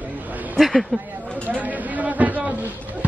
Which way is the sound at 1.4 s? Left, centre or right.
Right.